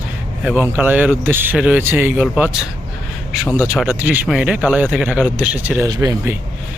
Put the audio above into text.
এবং কালাইয়ার উদ্দেশ্যে রয়েছে ঈগল 5। সন্ধ্যা 6টা 30 মিনিটে কালাইয়া থেকে ঢাকার উদ্দেশ্যে ছেড়ে আসবে এমভি।